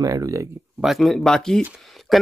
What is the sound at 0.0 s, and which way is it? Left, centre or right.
Speech, right.